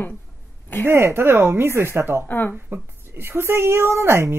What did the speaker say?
で、例えばミスしたと。防ぎようのないミ